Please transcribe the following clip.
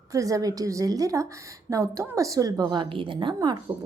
Preservatives ಇಲ್ದಿರ ನಾವು ತುಂಬ ಸುಲಭವಾಗಿ ಇದನ್ನು ಮಾಡ್ಕೋಬೋದು.